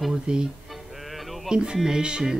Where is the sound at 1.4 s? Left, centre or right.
Centre.